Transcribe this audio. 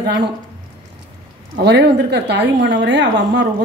காணும். அவரே வந்திருக்கார். தாயுமானவரே அவ அம்மா.